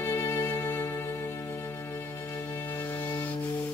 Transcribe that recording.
(no speech)